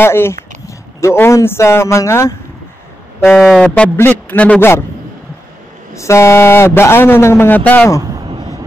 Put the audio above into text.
Babae doon sa mga public na lugar, sa daanan ng mga tao.